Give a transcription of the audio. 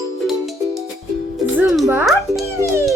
Zumba TV.